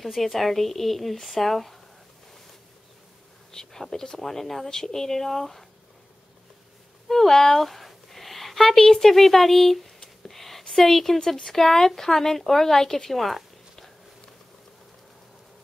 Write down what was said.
You can see it's already eaten, so she probably doesn't want it now that she ate it all. Oh well. Happy Easter, everybody! So you can subscribe, comment, or like if you want.